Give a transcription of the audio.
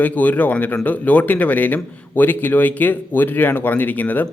1 രൂപ കുറഞ്ഞിട്ടുണ്ട്. ലോട്ടിന്റെ വിലയിലും ഒരു കിലോയ്ക്ക് 1 രൂപയാണ് കുറഞ്ഞിരിക്കുന്നത്.